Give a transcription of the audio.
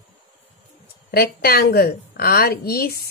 Rectangle, R-E-C.